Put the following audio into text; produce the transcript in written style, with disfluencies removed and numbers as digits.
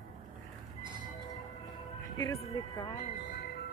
И развлекаем.